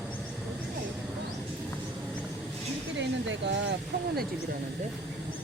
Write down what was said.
이렇게 돼 있는 데가 평온의 집이라는데.